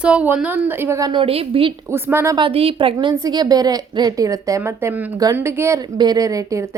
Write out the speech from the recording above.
So ಒಂದೊಂದು ಇವಾಗ ನೋಡಿ, ಉಸ್ಮಾನಾಬಾದಿ ಪ್ರೆಗ್ನೆನ್ಸಿಗೆ ಬೇರೆ ರೇಟ್ ಇರುತ್ತೆ, ಮತ್ತು ಗಂಡಿಗೆ ಬೇರೆ ರೇಟ್ ಇರುತ್ತೆ.